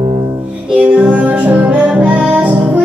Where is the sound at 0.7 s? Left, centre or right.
Right.